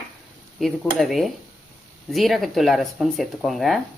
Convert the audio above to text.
இது கூடவே ஜீரகத்தூள் அரை ஸ்பூன் சேர்த்துக்கோங்க.